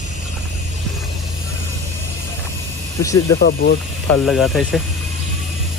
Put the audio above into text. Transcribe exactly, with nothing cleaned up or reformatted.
पिछली दफ़ा बहुत फल लगा था इसे।